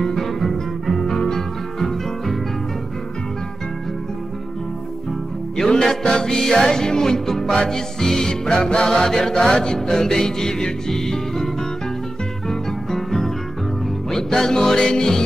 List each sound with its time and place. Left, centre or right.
0.0 s music: centre
5.6 s music: centre